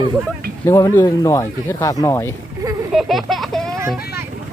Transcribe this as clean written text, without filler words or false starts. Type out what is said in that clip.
นึกว่ามันอึ่งหน่อย ขี้เกียจคากหน่อย